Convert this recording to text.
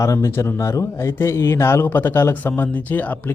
ప్రారంభించనున్నారు. అయితే ఈ 4 పథకాలకు సంబంధించి.